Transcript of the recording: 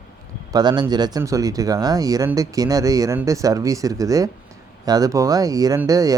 15 லட்சம் சொல்லிகிட்டு இருக்காங்க. 2 கிணறு, 2 சர்வீஸ் இருக்குது. அது போக 2.